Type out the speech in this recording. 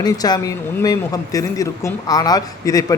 பழனிசாமியின் உண்மை முகம் தெரிந்திருக்கும். ஆனால் இதை.